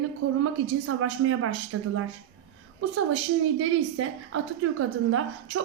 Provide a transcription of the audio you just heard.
Korumak için savaşmaya başladılar. Bu savaşın lideri ise Atatürk adında çok